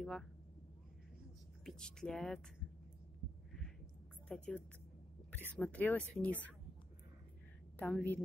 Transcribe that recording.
Впечатляет. Кстати, вот присмотрелась вниз. Там видно.